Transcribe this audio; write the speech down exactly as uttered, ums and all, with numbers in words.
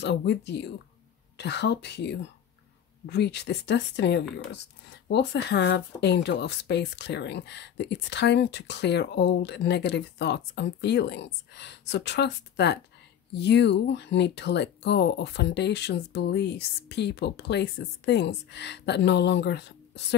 Are with you to help you reach this destiny of yours. We also have Angel of Space Clearing. It's time to clear old negative thoughts and feelings. So trust that you need to let go of foundations, beliefs, people, places, things that no longer serve.